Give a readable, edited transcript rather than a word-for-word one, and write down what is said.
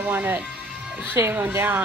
Want to shave them down.